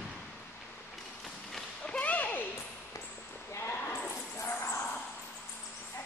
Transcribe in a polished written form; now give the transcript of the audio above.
Okay. Yes, girl.